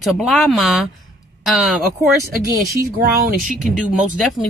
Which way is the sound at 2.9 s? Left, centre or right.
Right.